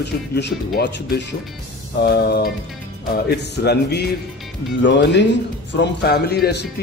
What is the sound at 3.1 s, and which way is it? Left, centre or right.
Speech, left.